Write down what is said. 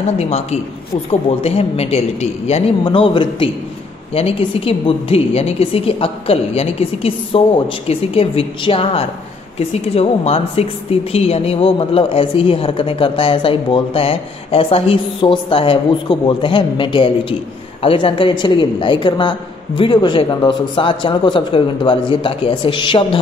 ना दिमागी, उसको बोलते हैं मेंटेलिटी, यानी मनोवृत्ति, यानी किसी की बुद्धि, यानी किसी की अक्ल, यानी किसी की सोच, किसी के विचार, किसी की जो वो मानसिक स्थिति, यानी वो मतलब ऐसी ही हरकतें करता है, ऐसा ही बोलता है, ऐसा ही सोचता है, वो उसको बोलते हैं मेंटेलिटी। अगर जानकारी अच्छी लगी लाइक करना, वीडियो को शेयर करना दोस्तों के साथ, चैनल को सब्सक्राइब करना दबा लीजिए ताकि ऐसे शब्द।